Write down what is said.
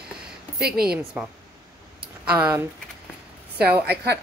Big, medium, small. So I cut